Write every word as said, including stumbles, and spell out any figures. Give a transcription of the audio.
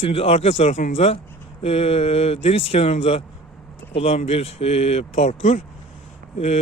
Şimdi arka tarafında e, deniz kenarında olan bir e, parkur. E,